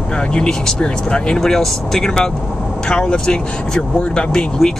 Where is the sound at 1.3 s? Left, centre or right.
Centre.